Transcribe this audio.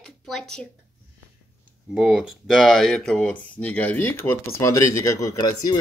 Почек. Вот, да, это вот снеговик. Вот посмотрите, какой красивый.